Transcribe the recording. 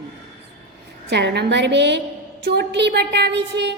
ચાલો, નંબર 2, ચોટલી બતાવી છે.